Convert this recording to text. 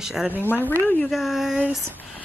Editing my reel, you guys.